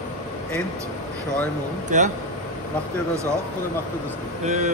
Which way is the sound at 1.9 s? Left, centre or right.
Right.